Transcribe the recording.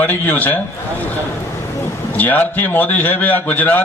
મળી ગયું છે. જ્યારથી મોદી સાહેબે આ ગુજરાત